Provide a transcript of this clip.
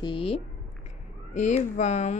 Aqui. E vamos.